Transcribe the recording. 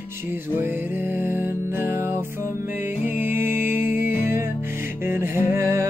She's waiting now for me in heaven.